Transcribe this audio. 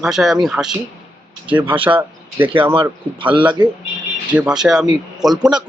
ভাষায় আমি হাসি, যে ভাষা দেখে আমার খুব ভাল লাগে, যে ভাষায় আমি কল্পনা।